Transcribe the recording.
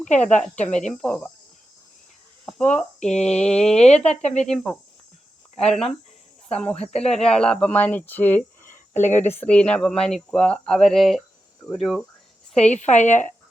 ഏതറ്റം വരെയും പോവാം. അപ്പോൾ ഏതറ്റം വരെയും പോകും. കാരണം സമൂഹത്തിൽ ഒരാളെ അപമാനിച്ച് അല്ലെങ്കിൽ ഒരു സ്ത്രീനെ അപമാനിക്കുക, അവരെ ഒരു സേഫായ.